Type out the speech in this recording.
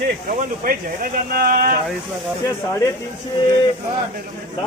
51 रुपये जायला जाणार. 350.